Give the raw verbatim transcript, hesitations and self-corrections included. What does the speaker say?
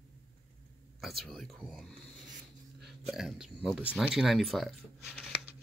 That's really cool. The end. Moebius, nineteen ninety-five.